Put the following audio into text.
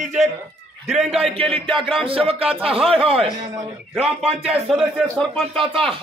जे दिरंगाई केली त्या ग्रामसेवकाचा हाय हाय, ग्रामपंचायत सदस्य सरपंचाचा.